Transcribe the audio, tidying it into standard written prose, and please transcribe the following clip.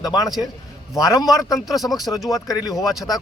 દબાણ છે. વારંવાર તંત્ર સમક્ષ રજૂઆત કરેલી હોવા છતાં.